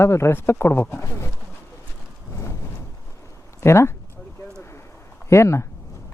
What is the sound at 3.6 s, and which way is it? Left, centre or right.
Speech, left.